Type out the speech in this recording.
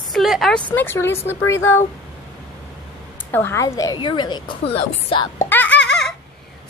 Are snakes really slippery though? Oh, hi there. You're really close up.